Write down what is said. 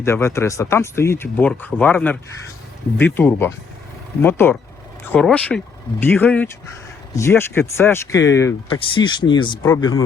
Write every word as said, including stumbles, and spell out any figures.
V триста. Там стоїть Borg Warner Biturbo. Мотор хороший, бігають, єшки, цешки, таксішні з пробігами.